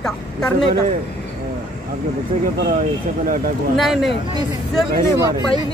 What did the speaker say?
करने का। आपके बच्चे के ऊपर इससे पहले अटैक हुआ? नहीं, इससे भी नहीं हुआ, पहली।